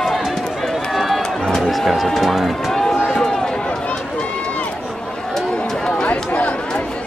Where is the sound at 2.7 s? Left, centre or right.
Centre.